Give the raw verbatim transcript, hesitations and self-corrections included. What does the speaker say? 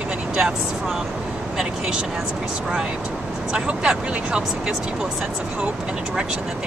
Many deaths from medication as prescribed. So I hope that really helps and gives people a sense of hope and a direction that they